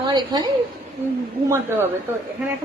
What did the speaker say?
আমার এখানে ঘুমাতে হবে। তো এখানে এখন।